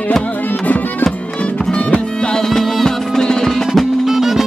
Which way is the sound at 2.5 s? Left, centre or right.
Centre.